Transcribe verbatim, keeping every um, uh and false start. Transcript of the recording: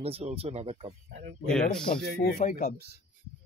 There's also another cub. There are a lot of cubs, four, five cubs.